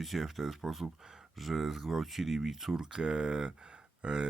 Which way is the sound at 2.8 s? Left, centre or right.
Right.